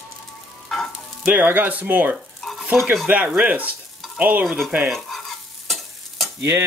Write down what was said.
There, I got some more. Flick of that wrist. All over the pan. Yeah.